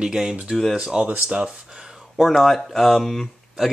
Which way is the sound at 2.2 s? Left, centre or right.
Centre.